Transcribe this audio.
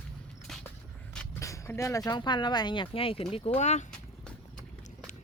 เดือนละ2,000แล้วไว้ให้หยักง่ายขึ้นดีกว่า